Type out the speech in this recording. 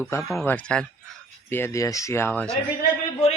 પણ વરસાદ 2 દિવસથી આવે છે.